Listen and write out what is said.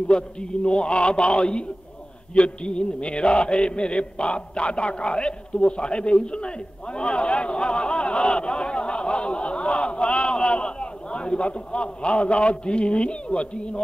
व दीनो आबाई, ये दीन मेरा है, मेरे बाप दादा का है, तो वो साहिब इज़्न है। मेरी बात, हाज़ा दीनी व दीनो।